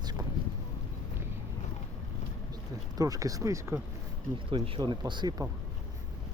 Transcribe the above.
Трошки слизько, ніхто нічого не посипав.